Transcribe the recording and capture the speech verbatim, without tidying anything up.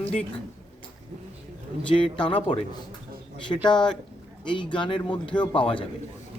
দিক যে টানাপোড়েন, সেটা এই গানের মধ্যেও পাওয়া যাবে।